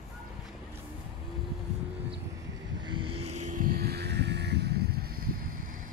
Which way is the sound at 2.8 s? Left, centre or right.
Centre.